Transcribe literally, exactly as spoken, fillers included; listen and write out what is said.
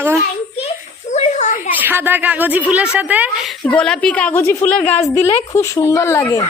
সাদা কাগজি ফুলের সাথে গোলাপি কাগজি ফুলের গাছ দিলে খুব সুন্দর লাগে।